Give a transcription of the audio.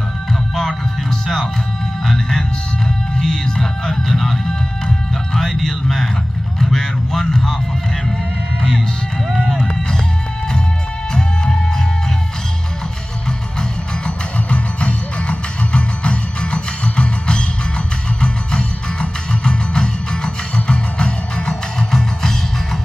A part of himself, and hence he is the Ardhanari, the ideal man, where one half of him is woman.